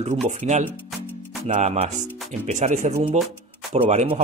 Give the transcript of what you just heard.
Rumbo final, nada más empezar ese rumbo, probaremos a